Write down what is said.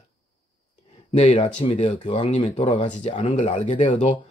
내일 아침이 되어 교황님이 돌아가시지 않은 걸 알게 되어도